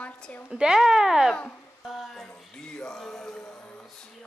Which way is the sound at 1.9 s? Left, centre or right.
Centre.